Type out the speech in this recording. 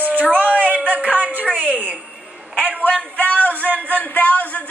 Destroyed the country. And when thousands and thousands